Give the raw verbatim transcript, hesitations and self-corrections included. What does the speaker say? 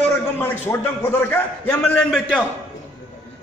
వర్గం మనకు చూడడం కుదరక ఎమ్మెల్యేని పెట్టాం.